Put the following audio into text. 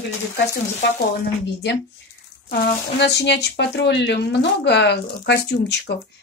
Выглядит костюм в запакованном виде. У нас «Щенячий патруль» много костюмчиков.